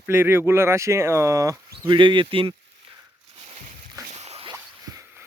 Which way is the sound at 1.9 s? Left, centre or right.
Right.